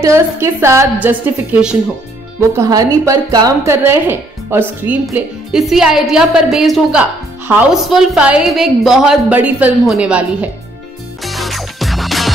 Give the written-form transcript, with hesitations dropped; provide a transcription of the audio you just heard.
के साथ जस्टिफिकेशन हो। वो कहानी पर काम कर रहे हैं और स्क्रीन प्ले इसी आइडिया पर बेस्ड होगा। हाउसफुल 5 एक बहुत बड़ी फिल्म होने वाली है।